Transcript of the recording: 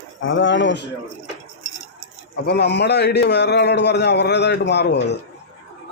അതാണ് പ്രശ്നം. അപ്പൊ നമ്മുടെ ഐഡിയ വേറൊരാളോട് പറഞ്ഞാൽ അവരുടേതായിട്ട് മാറുമോ അത്?